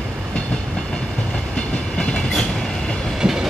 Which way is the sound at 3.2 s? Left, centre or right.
Centre.